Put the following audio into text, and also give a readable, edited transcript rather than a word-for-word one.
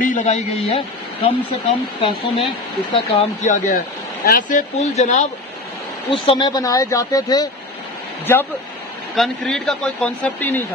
लगाई गई है, कम से कम पैसों में इसका काम किया गया है। ऐसे पुल जनाब उस समय बनाए जाते थे जब कंक्रीट का कोई कॉन्सेप्ट ही नहीं था।